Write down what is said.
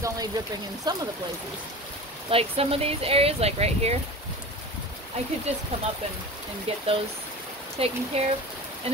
Only dripping in some of the places. Like some of these areas, like right here, I could just come up and get those taken care of. And